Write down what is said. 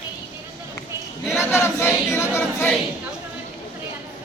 நிரந்தரம் செய், நிரந்தரம் செய்.